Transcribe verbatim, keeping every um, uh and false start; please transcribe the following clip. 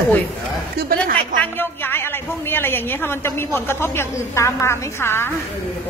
คือปัญหา เรื่องแต่งตั้งโยกย้ายอะไรพวกนี้อะไรอย่างเงี้ยค่ะมันจะมีผลกระทบอย่างอื่นตามมาไหมคะ